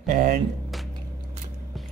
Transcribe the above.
And.